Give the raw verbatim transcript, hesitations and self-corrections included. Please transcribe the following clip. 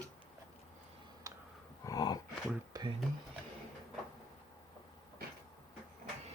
어, 볼펜이.